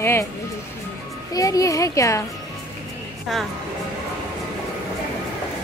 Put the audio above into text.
है। तो यार ये है क्या? हाँ।